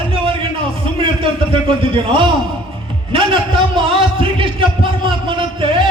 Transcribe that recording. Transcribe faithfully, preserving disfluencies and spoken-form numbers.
ಅಲ್ಲಿವರೆಗೆ ನಾವು ಸುಮ್ಮನೆ ಇರ್ತೇವೆ ಅಂತ ತಿಳ್ಕೊಂತಿದ್ದೀನೋ? ನನ್ನ ತಮ್ಮ ಶ್ರೀಕೃಷ್ಣ ಪರಮಾತ್ಮನಂತೆ.